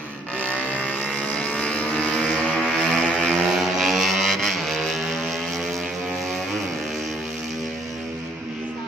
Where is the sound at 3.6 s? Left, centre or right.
Centre.